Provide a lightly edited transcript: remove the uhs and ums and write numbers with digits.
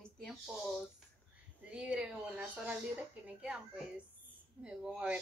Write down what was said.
Mis tiempos libres o en las horas libres que me quedan, pues me pongo a ver.